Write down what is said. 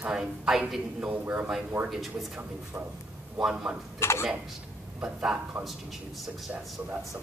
Time, I didn't know where my mortgage was coming from one month to the next, but that constitutes success. So that's something.